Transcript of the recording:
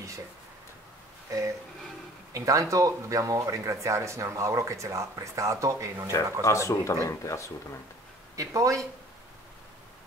Intanto dobbiamo ringraziare il signor Mauro che ce l'ha prestato e non è una cosa Assolutamente, assolutamente. E poi